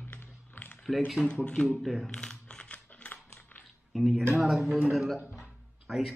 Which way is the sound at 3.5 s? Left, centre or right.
Left.